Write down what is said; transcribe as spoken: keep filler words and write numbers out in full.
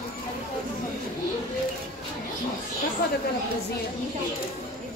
Tá quanto aquela cozinha?